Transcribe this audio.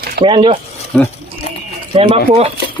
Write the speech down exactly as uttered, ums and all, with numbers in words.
แม่นอยู่ แม่นบ่ปู